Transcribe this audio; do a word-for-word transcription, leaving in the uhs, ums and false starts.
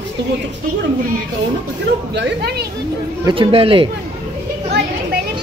Tugo, tugo na mo rin ikaw na. Pagkilo, paglain. Lechon belly. Oh, lechon belly.